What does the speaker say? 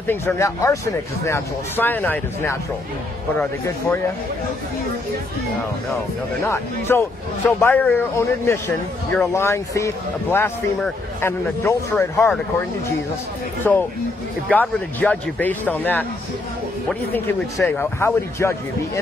Things are not, arsenic is natural, cyanide is natural, but are they good for you? No, no, no, they're not. So by your own admission, you're a lying thief, a blasphemer, and an adulterer at heart, according to Jesus. So if God were to judge you based on that, what do you think he would say? How would he judge you? Be